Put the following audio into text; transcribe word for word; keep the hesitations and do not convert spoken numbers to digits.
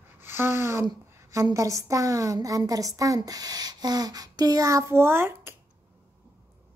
And understand, understand. Uh, do you have work?